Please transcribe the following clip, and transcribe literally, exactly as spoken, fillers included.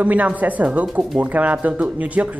Realme năm sẽ sở hữu cụm bốn camera tương tự như chiếc.